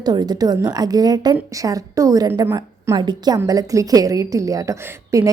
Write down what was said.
തൊഴുതിട്ട് വന്നു. അഖിലേട്ടൻ ഷർട്ട് ഊരന്റെ മടിക്ക് അമ്പലത്തിൽ കയറിയിട്ടില്ല കേട്ടോ. പിന്നെ.